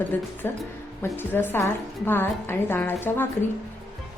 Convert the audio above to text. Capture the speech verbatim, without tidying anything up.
पद्धतीचं मच्छीचा सार, भात आणि तांदळाच्या भाकरी.